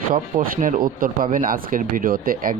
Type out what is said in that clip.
সব প্রশ্নের উত্তর পাবেন আজকের ভিডিওতে।